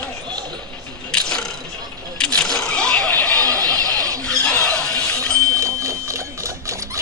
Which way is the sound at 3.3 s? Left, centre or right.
Right.